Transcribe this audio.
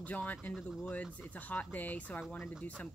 Jaunt into the woods. It's a hot day, so I wanted to do something.